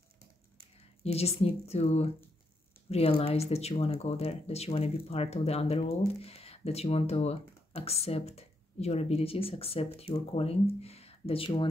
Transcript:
You just need to realize that you want to go there, that you want to be part of the underworld, that you want to accept your abilities, accept your calling, that you want.